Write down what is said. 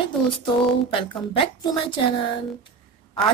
दोस्तों, welcome back to my channel. आज।